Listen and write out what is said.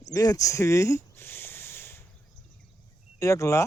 બે જ છે એકલા.